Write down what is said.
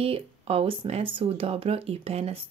I ovu smesu dobro i penasto.